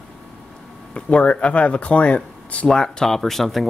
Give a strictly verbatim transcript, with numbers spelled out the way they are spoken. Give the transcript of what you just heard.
Where if I have a client's laptop or something.